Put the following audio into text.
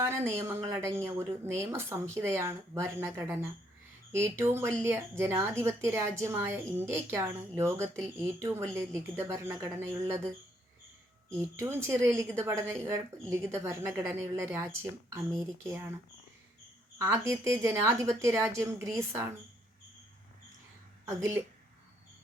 നിയമങ്ങളടങ്ങിയ ഒരു നിയമസംഹിതയാണ് ഭരണഘടന. ഏറ്റവും വലിയ ജനാധിപത്യ രാജ്യമായ ഇന്ത്യക്കാണ് ലോകത്തിൽ ഏറ്റവും വലിയ ലിഖിത ഭരണഘടനയുള്ളത്. ഏറ്റവും ചെറിയ ലിഖിത ഭരണഘടനയുള്ള രാജ്യം അമേരിക്കയാണ്. ആദ്യത്തെ ജനാധിപത്യ രാജ്യം ഗ്രീസാണ്.